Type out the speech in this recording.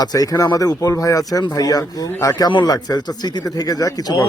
আচ্ছা, এখানে আমাদের উপল ভাই আছেন। ভাইয়া, কেমন লাগছে? এটা স্মৃতিতে থেকে যায়, কিছু বলেন।